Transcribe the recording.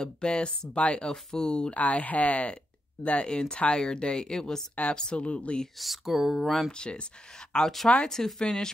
The best bite of food I had that entire day. It was absolutely scrumptious. I'll try to finish.